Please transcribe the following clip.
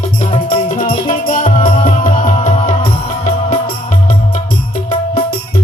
গাইতে হবে গান।